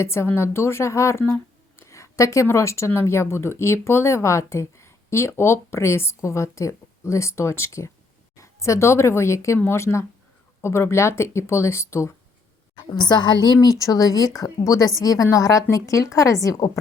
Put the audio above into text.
Це вона дуже гарно. Таким розчином я буду і поливати, і оприскувати листочки. Це добриво, яким можна обробляти і по листу. Взагалі, мій чоловік буде свій виноградник кілька разів.